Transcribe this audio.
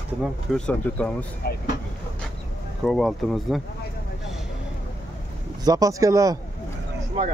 Buni ko'rsatib o'tamiz. Kobaltimizni. Zapaskalar.